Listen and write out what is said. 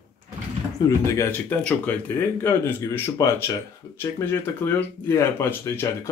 Ürün de gerçekten çok kaliteli. Gördüğünüz gibi şu parça çekmeceye takılıyor. Diğer parça da içeride.